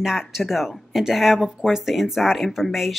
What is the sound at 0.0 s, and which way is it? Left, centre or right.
Speech, centre.